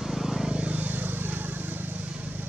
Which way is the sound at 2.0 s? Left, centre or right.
Right.